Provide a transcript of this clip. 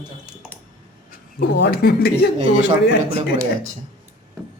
Automatic এই যে সব খুলে খুলে পড়ে যাচ্ছে।